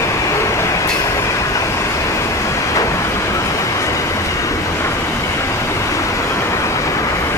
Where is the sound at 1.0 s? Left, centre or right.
Left.